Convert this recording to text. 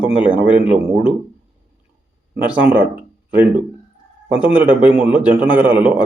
1982లో 3, నటసామ్రాట్ 2. 1973లో జంట నగరాలలో.